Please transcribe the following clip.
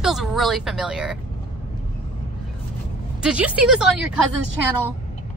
Feels really familiar. Did you see this on your cousin's channel?